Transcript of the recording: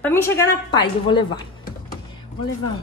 Pra mim chegar na paz, eu vou levar. Vou levar.